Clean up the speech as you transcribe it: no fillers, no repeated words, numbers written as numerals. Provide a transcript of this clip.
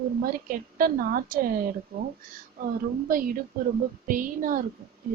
ஒரு மாதிரி கெட்ட நாற்றம் எடுக்கும். ரொம்ப இடுப்பு ரொம்ப பெயினாக இருக்கும்.